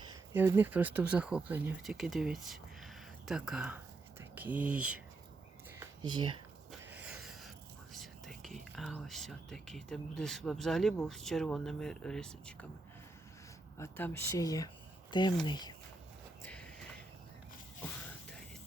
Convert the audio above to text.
Я від них просто в захопленні, тільки дивіться. Така, такий є. Ось такий, а ось такий. Там буде взагалі був з червоними рисочками. А там ще є темний. О, та і.